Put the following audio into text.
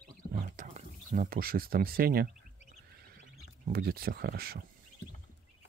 Вот так. На пушистом сене будет все хорошо.